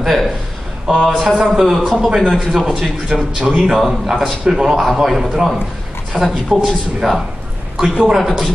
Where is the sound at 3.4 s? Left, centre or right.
Centre.